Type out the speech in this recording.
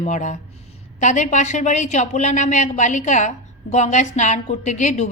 মরা। তাদের পাশের বাড়ি চপলা নামে এক বালিকা গঙ্গায় স্নান করতে গিয়ে ডুবে।